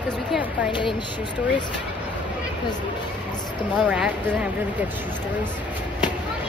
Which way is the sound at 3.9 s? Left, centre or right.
Centre.